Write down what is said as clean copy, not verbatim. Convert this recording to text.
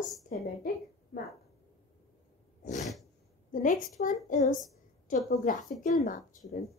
Thematic map. The next one is topographical map, children.